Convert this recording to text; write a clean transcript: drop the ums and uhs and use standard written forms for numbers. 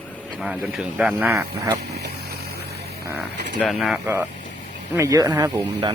มาจนถึงด้านหน้านะครับ ด้านหน้าก็ ไม่เยอะนะครับผมด้าน